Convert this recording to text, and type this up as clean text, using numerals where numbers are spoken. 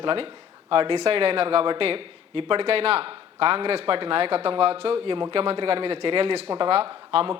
అని డిసైడ్ అయినారు. కాబట్టి ఇప్పటికైనా కాంగ్రెస్ పార్టీ నాయకత్వం కావచ్చు, ఈ ముఖ్యమంత్రి గారి మీద చర్యలు తీసుకుంటారా? ఆ